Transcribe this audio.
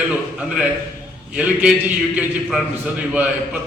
ಅಂದರೆ LKG UKG ಪ್ರಾರಂಭಿಸಲು 70.